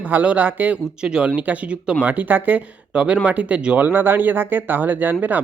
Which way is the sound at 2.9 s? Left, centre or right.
Centre.